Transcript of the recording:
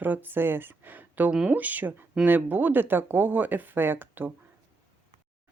Процес, тому що не буде такого ефекту.